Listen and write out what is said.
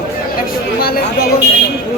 মালের ডবল।